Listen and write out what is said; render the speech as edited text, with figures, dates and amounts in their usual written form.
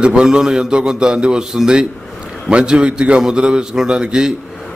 ప్రతి పనిలోనూ ఎంతో కొంత అంది వస్తుంది. మంచి వ్యక్తిగా ముద్ర వేసుకోవడానికి.